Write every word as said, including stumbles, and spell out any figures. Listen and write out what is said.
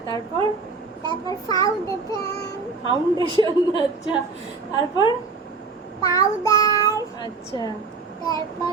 তারপর? তারপর foundation. Foundation, আচ্ছা, তারপর? পাউডার। আচ্ছা। তারপর।